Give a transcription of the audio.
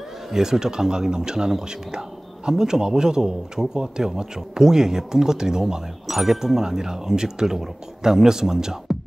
예술적 감각이 넘쳐나는 곳입니다. 한 번쯤 와보셔도 좋을 것 같아요. 맞죠? 보기에 예쁜 것들이 너무 많아요. 가게뿐만 아니라 음식들도 그렇고. 일단 음료수 먼저.